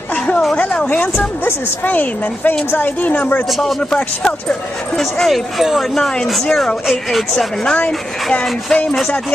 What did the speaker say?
Oh, hello, handsome. This is Fame, and Fame's ID number at the Baldwin Park Shelter is A4908879, and Fame has had the